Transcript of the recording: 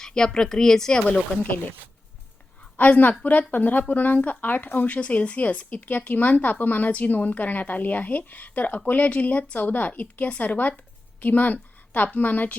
या प्रक्रियेचे अवलोकन केले. आज नागपुरात 15.8 अंश सेल्सिअस इतक्या किमान तापमानाची नोंद करण्यात आली आहे, तर अकोला जिल्ह्यात 14 इतक्या सर्वात किमान तापमानाची.